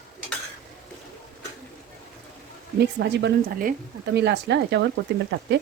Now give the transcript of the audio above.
Mix भाजी बनवून झाले. आता मी लास्टला याच्यावर कोथिंबीर टाकते.